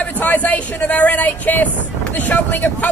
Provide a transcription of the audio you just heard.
Privatisation of our NHS, the shovelling of